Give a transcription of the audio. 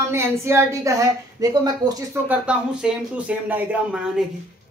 सामने एनसीईआरटी का है। देखो मैं कोशिश तो करता हूं same to same diagram बनाने की।